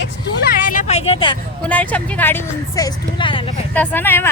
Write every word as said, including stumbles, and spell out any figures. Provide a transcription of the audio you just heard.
एक स्टूल आणायला पाहिजे होता. कुणालची आमची गाडी उंच आहे, स्टूल आणायला पाहिजे. तसं नाही.